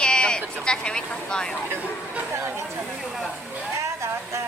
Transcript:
예, 진짜 재밌었어요.